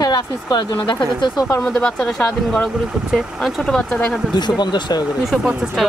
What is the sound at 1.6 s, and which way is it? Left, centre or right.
Speech, centre.